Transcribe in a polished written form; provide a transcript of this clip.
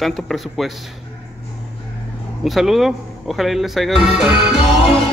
Tanto presupuesto. Un saludo, ojalá les haya gustado.